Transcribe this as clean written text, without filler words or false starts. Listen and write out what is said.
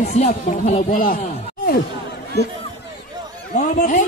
Siap menghalau bola. Nomor.